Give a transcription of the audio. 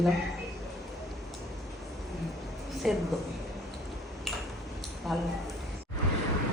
সেদ্ধ ভালো।